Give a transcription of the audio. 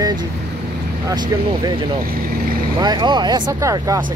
Acho que ele não vende não. Mas, ó, essa carcaça.